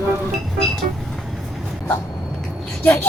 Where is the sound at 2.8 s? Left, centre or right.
Left.